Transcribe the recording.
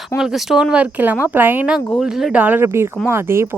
உங்களுக்கு stone work இல்லாமல் ப்ளைனாக கோல்டில் டாலர் எப்படி இருக்குமோ அதே போல்.